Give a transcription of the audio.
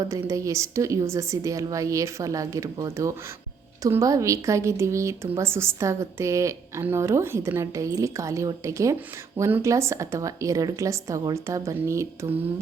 ಅದರಿಂದ ಎಷ್ಟು ಯೂಸಸ್ ಇದೆ ಅಲ್ವಾ? ಹೇರ್ ಫಾಲ್ ಆಗಿರ್ಬೋದು, ತುಂಬ ವೀಕ್ ಆಗಿದ್ದೀವಿ, ತುಂಬ ಸುಸ್ತಾಗುತ್ತೆ ಅನ್ನೋರು ಇದನ್ನು ಡೈಲಿ ಖಾಲಿ ಹೊಟ್ಟೆಗೆ 1 ಗ್ಲಾಸ್ ಅಥವಾ 2 ಗ್ಲಾಸ್ ತಗೊಳ್ತಾ ಬನ್ನಿ. ತುಂಬ.